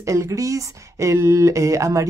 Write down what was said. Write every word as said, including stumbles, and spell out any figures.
El gris, el eh, amarillo.